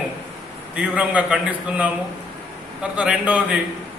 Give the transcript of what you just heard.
తీవ్రంగా ఖండిస్తున్నాము. తర్వాత రెండవది,